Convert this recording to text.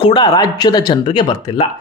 ಕೂಡ ರಾಜ್ಯದ ಜನರಿಗೆ ಬರ್ತಿಲ್ಲ.